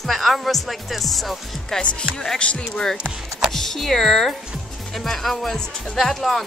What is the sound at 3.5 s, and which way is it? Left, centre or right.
Speech, centre.